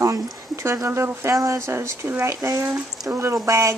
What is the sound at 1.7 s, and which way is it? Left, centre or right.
Speech, right.